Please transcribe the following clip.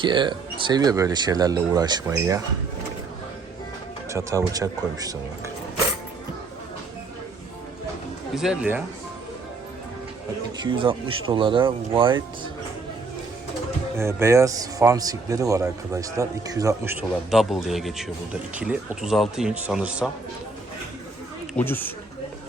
Ki seviyor böyle şeylerle uğraşmayı ya. Çatal bıçak koymuşlar bak. Güzel ya. Bak, 260 dolara white beyaz farm sinkleri var arkadaşlar. 260 dolar, double diye geçiyor burada. İkili 36 inç sanırsam. Ucuz.